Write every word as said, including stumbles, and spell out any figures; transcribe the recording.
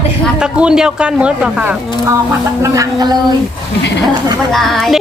ตระกูลเดียวกันหมดป่ะค่ะ ออกมาน้ำลังกันเลย มันลาย